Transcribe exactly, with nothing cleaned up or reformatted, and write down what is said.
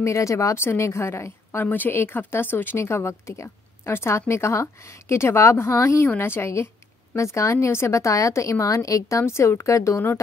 मेरा जवाब सुनने घर आए और मुझे एक हफ्ता सोचने का वक्त दिया और साथ में कहा कि जवाब हाँ ही होना चाहिए। मज़गान ने उसे बताया तो ईमान एकदम से उठकर दोनों।